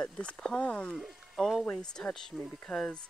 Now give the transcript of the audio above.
This poem always touched me because